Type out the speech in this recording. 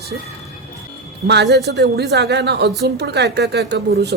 माझ्या ह्याच्यात एवढी जागा आहे ना, अजून पण काय काय काय काय भरू शकतो.